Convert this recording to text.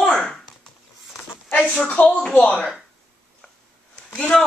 Warm. It's for cold water. You know.